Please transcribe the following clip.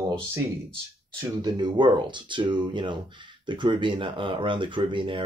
Seeds to the New World, to, you know, the Caribbean, around the Caribbean area.